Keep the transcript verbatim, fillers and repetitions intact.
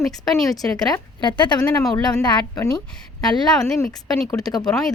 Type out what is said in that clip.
Mix பண்ணி வச்சுருக்கிற ரத்தத்தை வந்து நம்ம உள்ளே வந்து ஆட் பண்ணி நல்லா வந்து மிக்ஸ் பண்ணி கொடுத்துக்க போகிறோம்.